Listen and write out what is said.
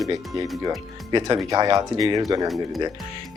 Bekleyebiliyor. Ve tabii ki hayatın ileri dönemlerinde.